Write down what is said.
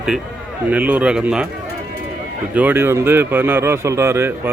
நெல்லூர் ரகம்தான். ஜோடி வந்து 16 ரூபா சொல்கிறாரு.